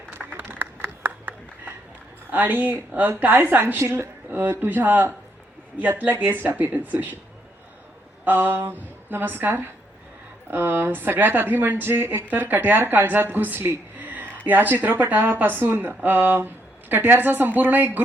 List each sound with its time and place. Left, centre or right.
0.3 s a sound: right
2.3 s a woman's voice: right
8.2 s a woman's voice: right